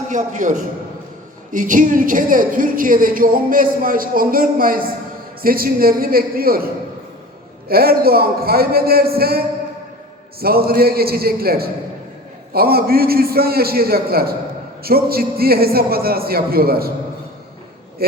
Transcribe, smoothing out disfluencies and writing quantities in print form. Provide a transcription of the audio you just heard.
Yapıyor. İki ülke de Türkiye'deki 15 Mayıs, 14 Mayıs seçimlerini bekliyor. Erdoğan kaybederse saldırıya geçecekler. Ama büyük hüsran yaşayacaklar. Çok ciddi hesap hatası yapıyorlar.